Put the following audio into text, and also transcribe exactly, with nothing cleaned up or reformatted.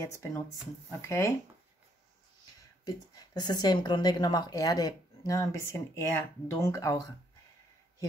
Jetzt benutzen, okay? Das ist ja im Grunde genommen auch Erde, ne? Ein bisschen Erdung auch.